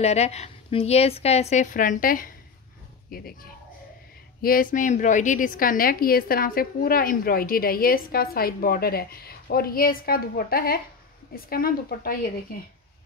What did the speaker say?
Colour है। ये इसका ऐसे फ्रंट है, ये देखिए, ये इसमें एम्ब्रॉयडर्ड इसका नेक, ये इस तरह से पूरा एम्ब्रॉयडर्ड है। ये इसका साइड बॉर्डर है और ये इसका दुपट्टा है। इसका ना दुपट्टा ये देखें।